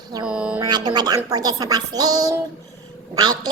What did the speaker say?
Yung mga dumadaan po dyan sa bus lane, bike.